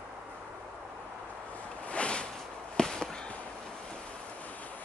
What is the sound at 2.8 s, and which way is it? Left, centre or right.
Chop, centre.